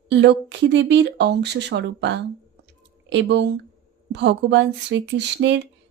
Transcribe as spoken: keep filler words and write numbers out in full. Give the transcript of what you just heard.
লক্ষ্মীদেবীর অংশস্বরূপা এবং ভগবান শ্রীকৃষ্ণের।